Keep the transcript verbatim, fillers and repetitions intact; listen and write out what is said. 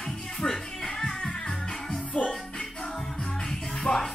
Three, four, five.